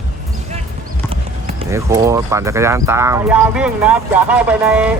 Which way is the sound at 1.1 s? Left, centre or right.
Centre.